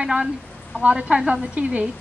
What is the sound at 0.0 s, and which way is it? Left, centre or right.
A woman's voice, centre.